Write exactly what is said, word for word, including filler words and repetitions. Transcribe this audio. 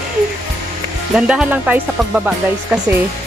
Dandahan lang tayo sa pagbaba, guys, kasi.